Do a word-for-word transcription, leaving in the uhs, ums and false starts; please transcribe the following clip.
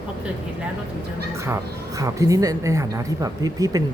พอเกิดเหตุแล้วเราถึงจะรู้ ครับครับทีนี้ในในฐานะที่แบบพี่พี่เป็น